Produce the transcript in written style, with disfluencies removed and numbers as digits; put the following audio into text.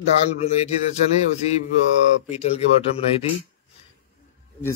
दाल बनाई थी ऋचा ने, उसी पीतल के बर्तन बनाई थी।